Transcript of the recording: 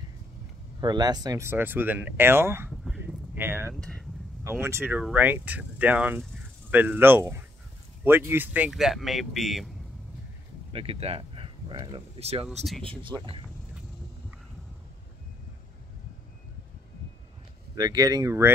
Her last name starts with an L, and I want you to write down below what you think that may be. Look at that. Right up. You see all those teachers? Look. They're getting ready.